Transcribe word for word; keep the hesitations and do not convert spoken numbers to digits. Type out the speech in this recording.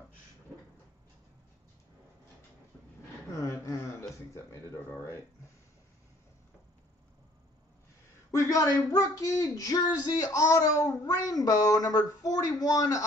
All right, and I think that made it out all right. We've got a rookie jersey auto rainbow, numbered forty-one.